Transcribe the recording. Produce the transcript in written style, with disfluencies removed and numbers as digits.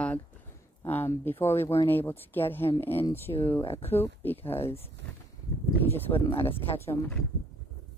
Before we weren't able to get him into a coop because he just wouldn't let us catch him.